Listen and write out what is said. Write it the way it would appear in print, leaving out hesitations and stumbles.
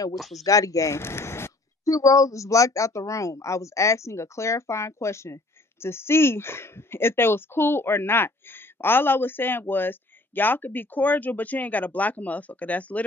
Which was Gotti Gang. Two rows was blocked out the room. I was asking a clarifying question to see if they was cool or not. All I was saying was y'all could be cordial, but you ain't gotta block a motherfucker. That's literally.